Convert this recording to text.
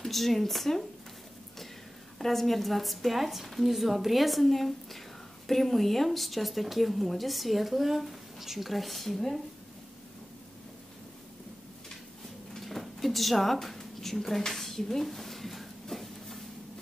Джинсы. Размер 25, внизу обрезанные, прямые, сейчас такие в моде, светлые, очень красивые. Пиджак, очень красивый.